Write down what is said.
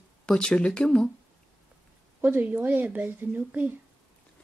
Pačiu likimu. Kuo tu juodie berniukai?